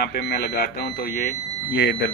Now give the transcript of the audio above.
पे मैं लगाता हूँ तो ये इधर।